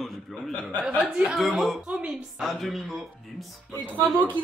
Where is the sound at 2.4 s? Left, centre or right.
Centre.